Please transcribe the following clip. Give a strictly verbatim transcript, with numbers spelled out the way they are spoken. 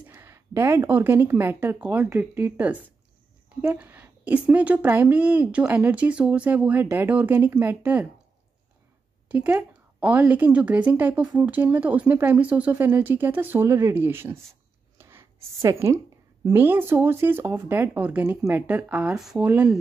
Dead organic matter called detritus. ठीक है, इसमें जो प्राइमरी जो एनर्जी सोर्स है वो है dead organic matter. ठीक है, और लेकिन जो grazing type of food chain में तो उसमें primary source of energy क्या था, solar radiations. Second, main sources of dead organic matter are fallen.